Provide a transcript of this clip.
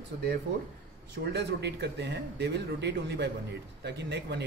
So therefore shoulders rotate करते हैं, they will rotate only by 1/8, ताकि नेक 1/8।